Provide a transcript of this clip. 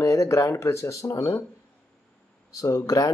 నేనైతే grand press చేస్తున్నాను. So grand.